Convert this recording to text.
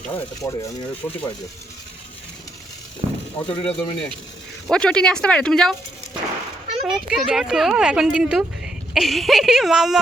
দাঁড়া, এটা পরে আমি আগে চটি পাই। অতটিটা তুমি নিয়ে। ও চটি নিয়ে আসতে পারে, তুমি যাও। তো দেখো এখন কিন্তু মামা।